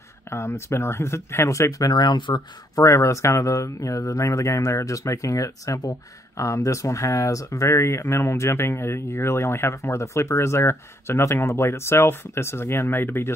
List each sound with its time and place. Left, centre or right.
0.3 s speech: left
2.8 s speech: left